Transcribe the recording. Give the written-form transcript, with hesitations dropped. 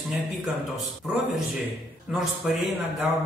Neapykantos proveržiai, nors pareina gal.